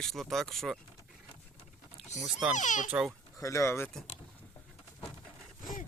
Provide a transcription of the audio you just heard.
Вийшло так, що мустанг почав халявити.